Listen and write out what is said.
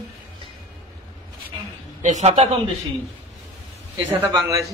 এই ছাতা কোন দেশি? এই ছাতা বাংলাদেশি।